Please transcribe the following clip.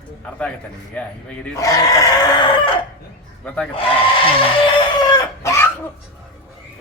ಅರ್ಥ ಆಗುತ್ತೆ ನಿಮಗೆ? ಇವಾಗ ಇದು ಹಿಡ್ಕೊಂಡಿದ ತಕ್ಷಣ ಗೊತ್ತಾಗುತ್ತಾ?